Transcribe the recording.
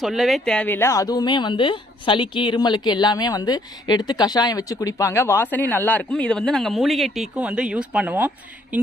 சொல்லவே தேவையில்லை. அதுவுமே வந்து சளிக்கு இருமலுக்கு எல்லாமே வந்து எடுத்து கஷாயம் வச்சு குடிப்பாங்க. வாசனை நல்லா இருக்கும். இது வந்து நாங்கள் மூலிகை டீக்கும் வந்து யூஸ் பண்ணுவோம்.